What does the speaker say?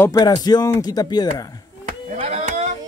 Operación Quita Piedra.